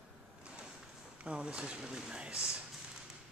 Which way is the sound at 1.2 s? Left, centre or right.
Right.